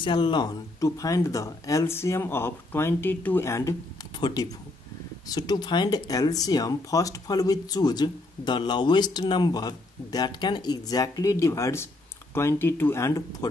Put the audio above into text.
Shall learn to find the LCM of 22 and 44. So to find LCM, first of all we choose the lowest number that can exactly divide 22 and 44.